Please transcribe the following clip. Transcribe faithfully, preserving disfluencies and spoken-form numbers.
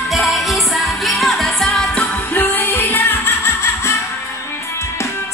แต่อีสาน you know the สาธุลุยลา。